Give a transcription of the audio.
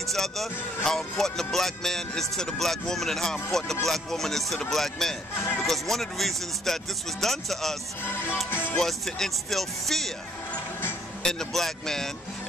Each other, how important the black man is to the black woman and how important the black woman is to the black man. Because one of the reasons that this was done to us was to instill fear in the black man.